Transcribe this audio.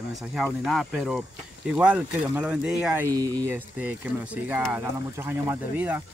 Mensajeado ni nada, pero igual que Dios me lo bendiga y que me lo siga dando muchos años más de vida.